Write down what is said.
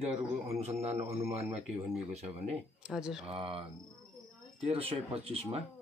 अनुसन्धान अनुमानमा के भनिएको छ भने 1325मा।